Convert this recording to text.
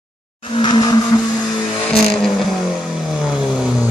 (no speech)